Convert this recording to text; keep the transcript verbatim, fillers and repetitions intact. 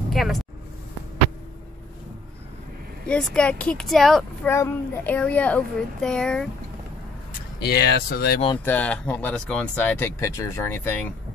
Just got kicked out from the area over there. Yeah, so they won't, uh, won't let us go inside, take pictures or anything.